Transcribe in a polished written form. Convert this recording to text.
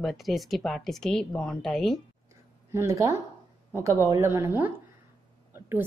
బర్త్డేస్కి, పార్టీస్కి బాగుంటాయి. ముందుగా ఒక బౌల్లో మనము 2